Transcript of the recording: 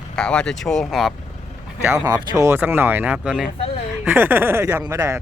กะว่าจะโชว์หอบ จะเอาหอบโชว์สักหน่อยนะครับตัวนี้ ซะเลย ยังไม่ได้